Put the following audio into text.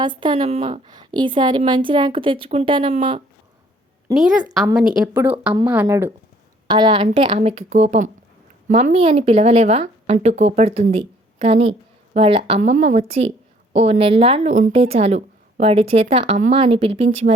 రాస్తానమ్మా, ఈసారి మంచి ర్యాంకు తెచ్చుకుంటానమ్మా. నీరజ్ అమ్మని ఎప్పుడూ అమ్మ అనడు. అలా అంటే ఆమెకి కోపం. మమ్మీ అని పిలవలేవా అంటూ కోపడుతుంది. కానీ వాళ్ళ అమ్మమ్మ వచ్చి ఓ నెల్లాళ్ళు ఉంటే చాలు వాడి చేత అమ్మ అని పిలిపించి.